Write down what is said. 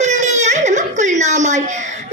நீயாய் நமக்குள் நாமாய்.